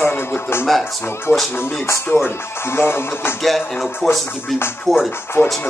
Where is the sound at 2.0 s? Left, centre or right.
Left.